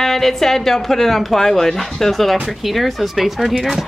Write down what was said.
And it said don't put it on plywood. Those electric heaters, those baseboard heaters.